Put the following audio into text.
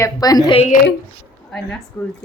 53 થઈ ગઈ અને સ્કૂલથી.